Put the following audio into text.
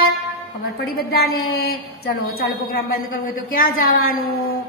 ખબર પડી બધાને? ચલો, ચાલો, પ્રોગ્રામ બંધ કરવો હોય તો ક્યાં જવાનું?